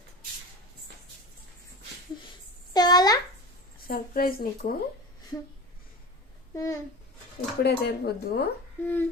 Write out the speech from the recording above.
తెవాలా? Surprise నీకు. ఇప్పుడే తెరవద్దు.